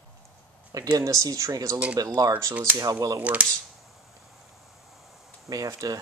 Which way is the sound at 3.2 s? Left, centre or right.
Centre.